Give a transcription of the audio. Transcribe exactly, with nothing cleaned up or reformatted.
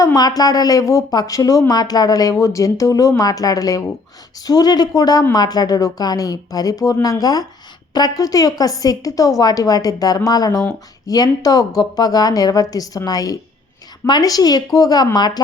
మాట్లాడలేవు, పక్షులు మాట్లాడలేవు, జంతువులు మాట్లాడలేవు, సూర్యుడు కూడా మాట్లాడడు. కానీ పరిపూర్ణంగా ప్రకృతి యొక్క శక్తితో వాటి వాటి ధర్మాలను ఎంతో గొప్పగా నిర్వర్తిస్తున్నాయి. మనిషి ఎక్కువగా మాట్లా.